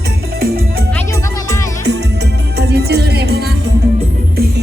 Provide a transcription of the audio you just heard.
อายุก็เวลานะ เขาสิชื่ออะไรบ้างวะ